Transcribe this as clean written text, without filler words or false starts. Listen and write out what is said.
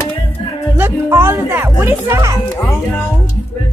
Look, all of that. What is that? I don't know.